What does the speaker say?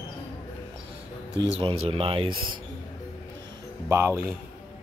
These ones are nice. Bali.